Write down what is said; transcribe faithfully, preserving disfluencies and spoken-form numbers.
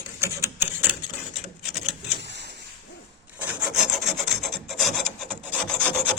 (no speech)